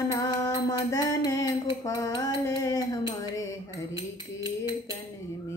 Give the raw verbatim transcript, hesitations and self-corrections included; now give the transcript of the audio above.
मदन गोपाल हमारे हरि कीर्तन में।